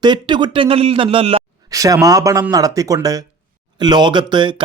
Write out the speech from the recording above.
തെറ്റുകുറ്റങ്ങളിൽ നിന്നല്ല ക്ഷമാപണം നടത്തിക്കൊണ്ട് ലോകത്ത്.